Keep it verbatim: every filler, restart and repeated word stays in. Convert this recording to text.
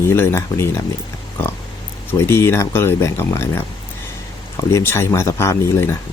นี้เลยนะวันนี้นะครับนี่ก็ สวยดีนะครับ ก็เลยแบ่งเข้ามานะครับ เขาเลี่ยมใช้มาสภาพนี้เลยนะ